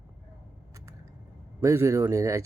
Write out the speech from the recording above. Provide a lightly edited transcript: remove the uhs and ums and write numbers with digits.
မိတ်ဆွေတို့အနေနဲ့။